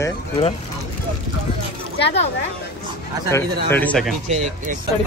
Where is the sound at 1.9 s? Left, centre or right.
Left.